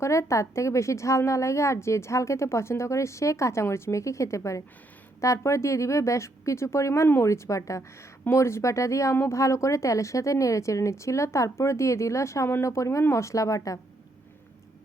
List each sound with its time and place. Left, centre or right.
0.0 s a woman's voice: left